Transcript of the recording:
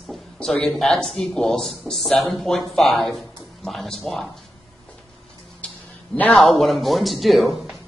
So I get x equals 7.5 minus y. Now what I'm going to do